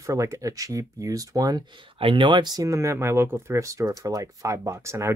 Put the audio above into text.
For like a cheap used one. I know I've seen them at my local thrift store for like $5, and I